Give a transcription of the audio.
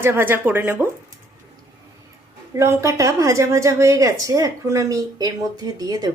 ভাজা ভাজা করে নেব। লঙ্কাটা ভাজা ভাজা হয়ে গেছে, এখন আমি এর মধ্যে দিয়ে দেব।